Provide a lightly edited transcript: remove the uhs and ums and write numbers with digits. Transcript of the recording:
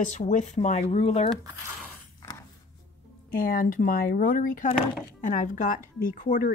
With my ruler and my rotary cutter, and I've got the 1/4